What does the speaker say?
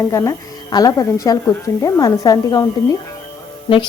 కన్నా అలా 10 నిమిషాలు కూర్చుంటే మనశాంతిగా ఉంటుంది. నెక్స్ట్.